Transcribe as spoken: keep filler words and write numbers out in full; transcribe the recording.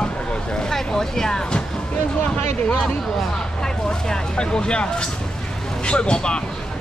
泰国虾。泰国虾。电话海的啊，你无？泰国虾。泰国虾，过五百。